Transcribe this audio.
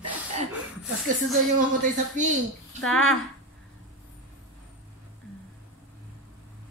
Mas gusto daw niya mamatay sa pink. Ta.